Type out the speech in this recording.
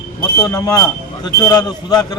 ಮತ್ತು ನಮ್ಮ ಸಚಿವರಾದ ಸುಧಾಕರ್.